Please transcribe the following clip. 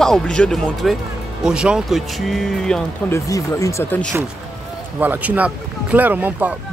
Pas obligé de montrer aux gens que tu es en train de vivre une certaine chose. Voilà, tu n'as clairement pas.